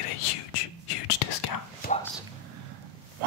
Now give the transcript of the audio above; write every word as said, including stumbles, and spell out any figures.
Get a huge, huge discount plus.